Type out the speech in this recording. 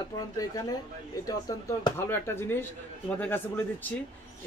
পর্যন্ত এখানে এটা অত্যন্ত ভালো একটা জিনিস তোমাদের কাছে বলে দিচ্ছি।